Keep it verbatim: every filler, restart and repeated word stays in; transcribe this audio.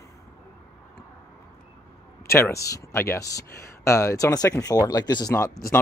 terrace, I guess. Uh, it's on a second floor. Like, this is not, it's not.